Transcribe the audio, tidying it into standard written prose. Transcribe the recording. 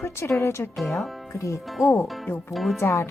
풀칠을 해줄게요. 그리고 이 모자를